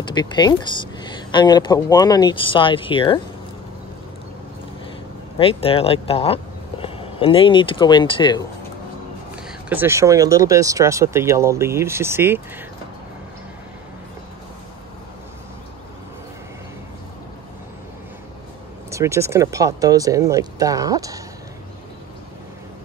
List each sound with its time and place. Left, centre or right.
0.0 s speech: centre
5.4 s speech: centre
9.3 s speech: centre
18.9 s speech: centre